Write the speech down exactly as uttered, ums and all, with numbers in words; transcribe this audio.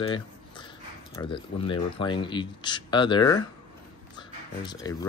Or that when they were playing each other. There's a